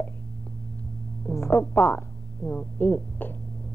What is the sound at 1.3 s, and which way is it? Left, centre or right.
Music, left.